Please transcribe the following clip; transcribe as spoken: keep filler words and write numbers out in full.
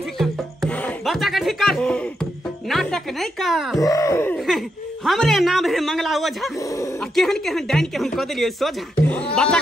ठीक कर बच्चा के, ठीक कर, नाटक नहीं कर। हमरे नाम है मंगला ओझा, आ केहन केहन डाइन के हम कह देलियै सोझा। बच्चा।